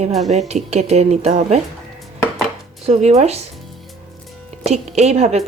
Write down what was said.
এভাবে ঠিক কেটে নিতে হবে। সো ভিউয়ার্স, ঠিক এইভাবে।